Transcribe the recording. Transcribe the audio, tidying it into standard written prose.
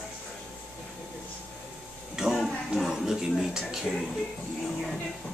Don't, you know, look at me to carry you, you know.